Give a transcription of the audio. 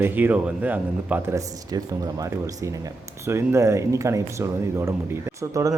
Hero வந்து அங்கேருந்து பார்த்து ரசிச்சுட்டு தூங்குற மாதிரி ஒரு சீனுங்க. ஸோ இந்த இன்றைக்கான எபிசோடு வந்து இதோட முடியுது. ஸோ தொடர்ந்து.